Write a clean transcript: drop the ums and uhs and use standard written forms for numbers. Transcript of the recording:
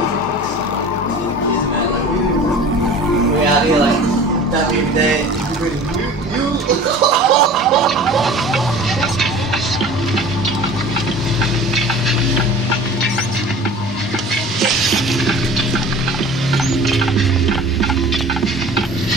Kids, man, like we out here like that every day. You.